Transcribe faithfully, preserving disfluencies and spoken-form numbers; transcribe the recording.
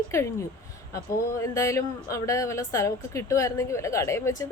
കഴിഞ്ഞു. അപ്പോൾ എന്തായാലും അവിടെ വല്ല സ്ഥലമൊക്കെ കിട്ടുമായിരുന്നെങ്കിൽ വല്ല കടയും വെച്ച്.